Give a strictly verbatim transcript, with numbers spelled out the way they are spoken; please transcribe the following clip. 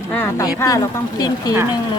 อ่าตัดผ้าเราต้อง ตีนผีหนึ่ง